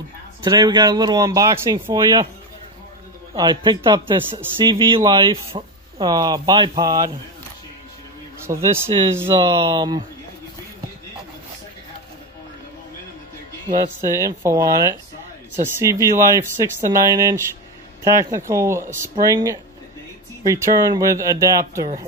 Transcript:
Today we got a little unboxing for you. I picked up this CVLIFE bipod. So this is, that's the info on it. It's a CVLIFE 6 to 9 inch tactical spring return with adapter.